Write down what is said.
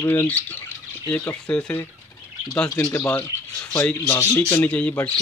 एक हफ्ते से 10 दिन के बाद सफाई लाजमी करनी चाहिए बर्ड्स।